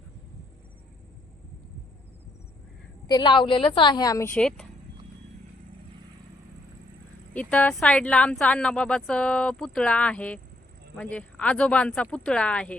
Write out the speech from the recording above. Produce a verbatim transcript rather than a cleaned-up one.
ते लावलेलंच आहे आम्ही शेत. इथं साईडला आमचा अण्णाबाबाचं पुतळा आहे, म्हणजे आजोबांचा पुतळा आहे.